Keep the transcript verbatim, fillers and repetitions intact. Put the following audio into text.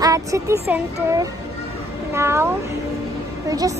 At City Center now. We're just